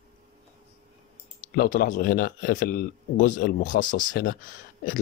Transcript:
لو تلاحظوا هنا في الجزء المخصص هنا.